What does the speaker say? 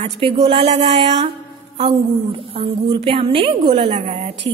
पे गोला लगाया। अंगूर, अंगूर पे हमने गोला लगाया, ठीक।